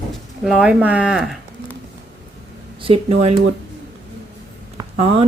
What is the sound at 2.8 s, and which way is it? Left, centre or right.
Speech, right.